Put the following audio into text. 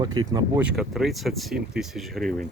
Блакитна бочка 37 тисяч гривень.